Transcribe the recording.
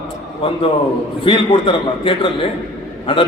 ಒಂದು ಫೀಲ್ ಕೊಡ್ತಾರಲ್ಲ ಥಿಯೇಟ್ರಲ್ಲಿ.